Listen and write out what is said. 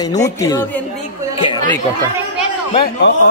Inútil. Qué rico está. Ve, oh.